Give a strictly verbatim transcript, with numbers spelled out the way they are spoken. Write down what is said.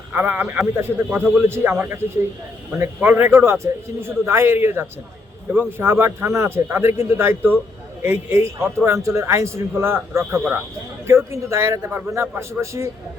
আমি আমি তার সাথে কথা বলেছি, আমার কাছে সেই মানে কল রেকর্ডও আছে, তিনি শুধু দায় এড়িয়ে যাচ্ছেন। এবং শাহবাগ থানা আছে, তাদের কিন্তু দায়িত্ব এই এই অত্র অঞ্চলের আইন শৃঙ্খলা রক্ষা করা, কেউ কিন্তু দায় এড়াতে পারবে না। পাশাপাশি।